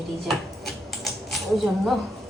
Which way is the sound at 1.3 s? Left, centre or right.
Centre.